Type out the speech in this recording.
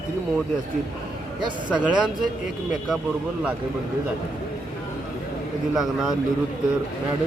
महोदय असतील, या सगळ्यांचे एकमेकाबरोबर लागेबंदे झाले. कधी लागणार निरुत्तर मॅडम.